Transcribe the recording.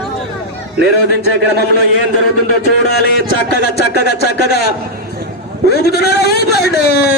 నిరోధించే క్రమంలో ఏం జరుగుతుందో చూడాలి. చక్కగా చక్కగా చక్కగా ఊపుతున్నాడు, ఊపాడు.